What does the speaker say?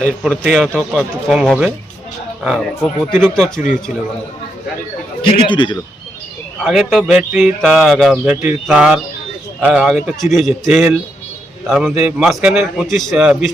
এরপর থেকে হয়তো একটু কম হবে। হ্যাঁ, খুব অতিরিক্ত চুরি হচ্ছিল ওখানে। কি কি চুরি হয়েছিল? আগে তো ব্যাটারি, ব্যাটারির তার, আগে তো চুরি হয়েছে, তেল, তার মধ্যে মাঝখানে 25, 20।